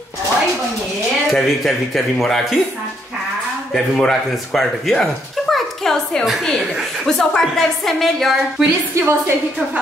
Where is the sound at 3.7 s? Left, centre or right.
Centre.